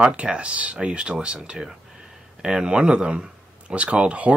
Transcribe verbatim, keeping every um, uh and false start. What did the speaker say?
Podcasts I used to listen to, and one of them was called Horror.